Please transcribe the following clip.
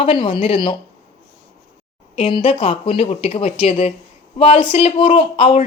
അവൻ വന്നിരുന്നു. എന്താ കാക്കൂന്റെ കുട്ടിക്ക് പറ്റിയത്? വാത്സല്യപൂർവ്വം അവളുടെ